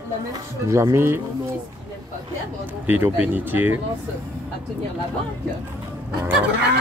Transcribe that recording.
Jamy, l'île aux bénitiers. Voilà.